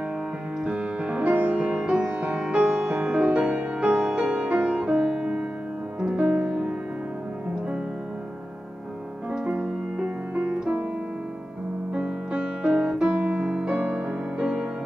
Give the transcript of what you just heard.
(no speech)